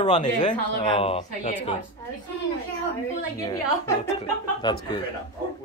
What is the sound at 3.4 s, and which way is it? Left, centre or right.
A woman's voice, centre.